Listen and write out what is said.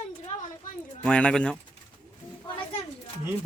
அம்மா, என்ன கொஞ்சம்.